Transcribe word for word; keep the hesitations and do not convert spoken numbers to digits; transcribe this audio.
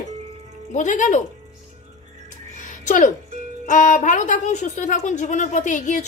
বোঝা গেল? চলো, ভালো থাকুন, সুস্থ থাকুন, জীবনের পথে এগিয়ে।